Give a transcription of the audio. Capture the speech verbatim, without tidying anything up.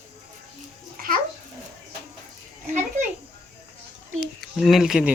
খাও, খাবি তুই? নীলকে দিন।